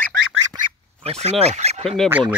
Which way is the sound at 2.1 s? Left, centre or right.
Centre.